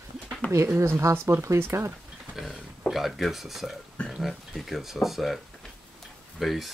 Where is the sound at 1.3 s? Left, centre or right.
Right.